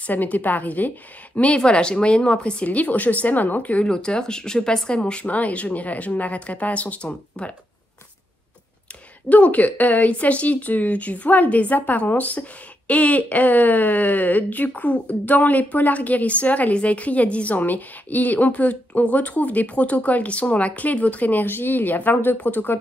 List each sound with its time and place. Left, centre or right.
0.0 s a woman's voice: left
2.6 s a woman's voice: left
3.8 s speech: centre
9.3 s a woman's voice: left